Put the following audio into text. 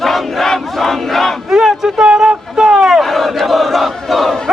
সংগ্রাম সংগ্রাম, দিয়েছি তো রক্ত।